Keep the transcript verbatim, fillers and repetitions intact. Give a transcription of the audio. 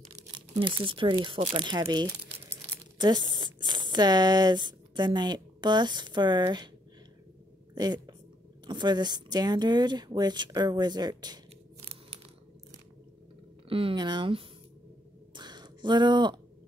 This is pretty flippin' heavy. This says the night bus for the for the standard witch or wizard. You know, little.